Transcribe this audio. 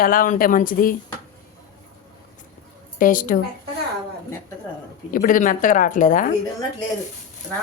ఎలా ఉంటే మంచిది టేస్ట్? మెత్తగా రావాలి. మెత్తగా రావాలి. ఇప్పుడు ఇది మెత్తగా రావట్లేదా? ఇది ఉన్నట్లేదు.